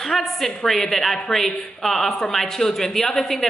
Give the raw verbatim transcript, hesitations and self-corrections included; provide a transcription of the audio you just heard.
Constant prayer that I pray uh, for my children. The other thing that